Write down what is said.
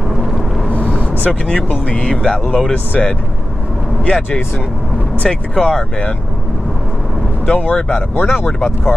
So can you believe that Lotus said, yeah, Jason, take the car, man. Don't worry about it. We're not worried about the car.